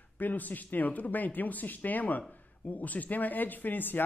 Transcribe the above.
pelo sistema. Tudo bem, tem um sistema, o sistema é diferenciado.